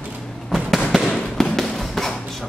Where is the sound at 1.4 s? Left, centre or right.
Centre.